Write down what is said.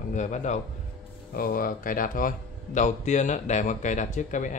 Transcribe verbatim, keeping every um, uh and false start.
Mọi người bắt đầu uh, cài đặt thôi. Đầu tiên á, để mà cài đặt chiếc ca bê.